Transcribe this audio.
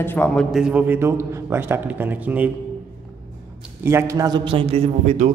Ativar o modo desenvolvedor, vai estar clicando aqui nele. E aqui nas opções de desenvolvedor,